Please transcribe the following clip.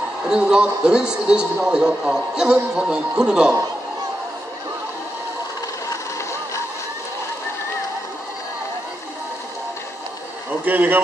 En inderdaad, de winst in deze finale gaat naar Kevin van den Groenendaal. Oké, dan gaan we.